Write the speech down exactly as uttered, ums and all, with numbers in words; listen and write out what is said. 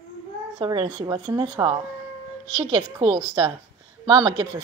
So we're gonna see what's in this haul. She gets cool stuff. Mama gets a